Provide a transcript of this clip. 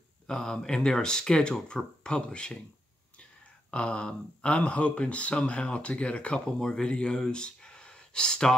And they are scheduled for publishing. I'm hoping somehow to get a couple more videos stopped.